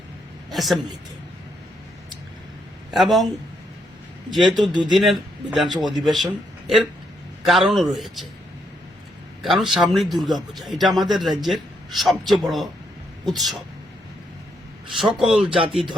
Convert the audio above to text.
অ্যাসেম্বলিতে। এবং যেহেতু দুদিনের বিধানসভা অধিবেশন, এর কারণও রয়েছে। কারণ সামনেই দুর্গাপূজা, এটা আমাদের রাজ্যের সবচেয়ে বড় উৎসব। সকল জাতি।